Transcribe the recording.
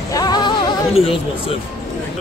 I know your husband sef.